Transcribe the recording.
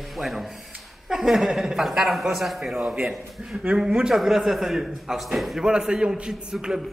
Bueno, faltaron cosas, pero bien. Mais muchas gracias, Adil. A usted. Et voilà, ça y est, on quitte ce club.